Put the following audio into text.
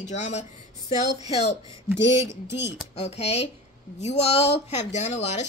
Drama, self-help, dig deep, okay? You all have done a lot of